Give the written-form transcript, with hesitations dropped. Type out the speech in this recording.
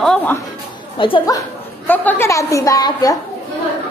Không ạ? Mỏi chân quá. Có cái đàn tỳ bà kìa.